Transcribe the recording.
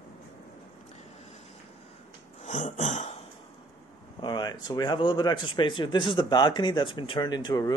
All right, so we have a little bit of extra space here. This is the balcony that's been turned into a room.